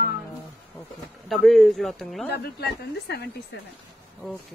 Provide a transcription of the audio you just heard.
Okay, double கிளாத்துங்களா? Double cloth வந்து 77. Okay.